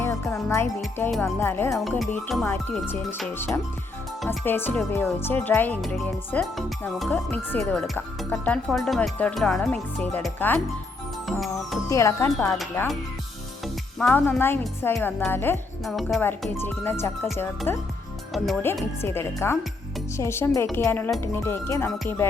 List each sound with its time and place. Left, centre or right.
0.0 s speech: centre
11.3 s music: centre
11.9 s speech: centre
14.0 s speech: centre